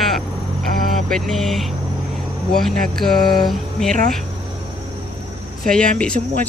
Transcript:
Benih buah naga merah. Saya ambil semua.